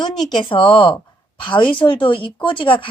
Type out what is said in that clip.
이웃님께서 바위솔도 잎꽂이가